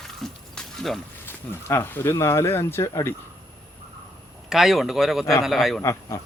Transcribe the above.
ഇതുണ്ട്. ഒരു 4-5 അടി. കായുണ്ട്, ഓരോ കൊത്തേ നല്ല കായുണ്ട്.